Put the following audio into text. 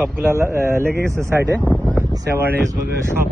সবগুলা লেগে গেছে সাইডে, সেভারেজ সব।